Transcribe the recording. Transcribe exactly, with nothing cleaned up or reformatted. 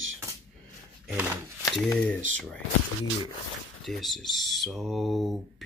And this right here, this is so